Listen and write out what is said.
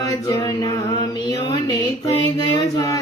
જનમિયો ને થઈ ગયો.